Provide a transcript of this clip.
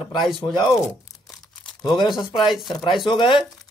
Surprise हो जाओ, हो गए सरप्राइज, सरप्राइज हो गए।